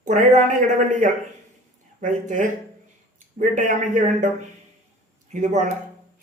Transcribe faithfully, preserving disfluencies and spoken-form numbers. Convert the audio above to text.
குறைவான இடைவெளிகள் வைத்து வீட்டை அமைக்க வேண்டும். இதுபோல்.